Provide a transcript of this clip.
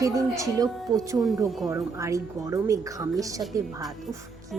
সেদিন ছিল প্রচণ্ড গরম, আর এই গরমে ঘামের সাথে ভাত, উফ কি।